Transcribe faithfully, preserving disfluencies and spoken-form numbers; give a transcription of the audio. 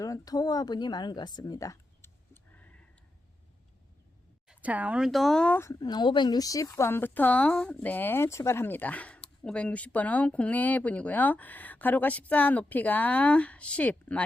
토화분이 많은 것 같습니다. 자, 오늘도 오백육십 번부터 네, 출발합니다. 오백육십 번은 국내분이고요. 가로가 십사, 높이가 십,